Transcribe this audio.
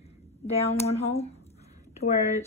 Down one hole to where it